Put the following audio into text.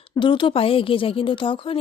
দ্রুত পায়ে এগিয়ে যায়, কিন্তু তখনই।